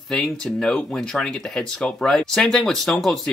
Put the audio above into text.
thing to note when trying to get the head sculpt right. Same thing with Stone Cold Steve